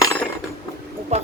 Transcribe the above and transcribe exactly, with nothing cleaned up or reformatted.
Mo pa.